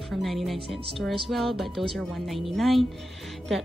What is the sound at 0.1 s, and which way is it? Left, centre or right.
Speech, centre.